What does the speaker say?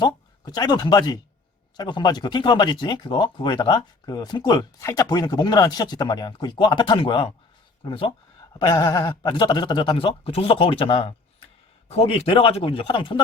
그 짧은 반바지, 그 핑크 반바지 있지? 그거에다가 그 숨골 살짝 보이는 그 목 늘어난 티셔츠 있단 말이야. 그거 입고 앞에 타는 거야. 그러면서 아빠, 야, 야, 야, 늦었다, 늦었다, 늦었다 하면서 그 조수석 거울 있잖아. 거기 내려가지고 이제 화장 존나.